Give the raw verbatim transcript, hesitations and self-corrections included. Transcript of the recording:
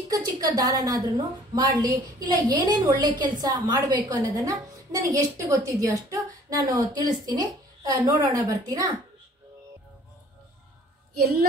ಚಿಕ್ಕ ಚಿಕ್ಕ ದಾನನಾದ್ರೂ ಮಾಡಲಿ, ಇಲ್ಲ ಏನೇನು ಒಳ್ಳೆ ಕೆಲಸ ಮಾಡಬೇಕು ಅನ್ನೋದನ್ನು ನನಗೆ ಎಷ್ಟು ಗೊತ್ತಿದೆಯೋ ಅಷ್ಟು ನಾನು ತಿಳಿಸ್ತೀನಿ. ನೋಡೋಣ, ಬರ್ತೀರಾ? ಎಲ್ಲ.